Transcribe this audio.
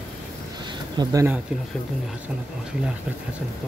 Rabbana atina fid dunya hasanah wa fil akhirati hasanah.